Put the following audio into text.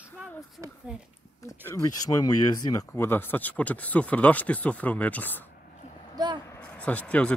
Malo super. Bićeš moj mujezin ako da, sad ćeš početi sufra. Daš ti sufra u Međusa? Da. Sad ću ti ja uzeti.